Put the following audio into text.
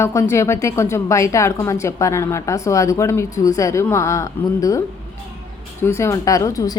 కొంచెం అయితే కొంచెం బయట ఆడుకోమని చెప్పారనమాట. సో అది కూడా మీకు చూశారు, మా ముందు చూసే ఉంటారు. చూసే.